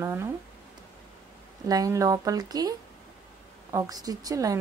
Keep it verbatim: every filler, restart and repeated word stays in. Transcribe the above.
Line లోపలికి ఒక stitch, line.